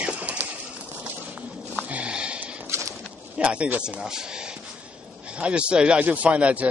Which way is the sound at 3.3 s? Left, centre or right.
Centre.